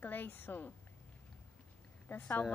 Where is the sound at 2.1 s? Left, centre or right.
Left.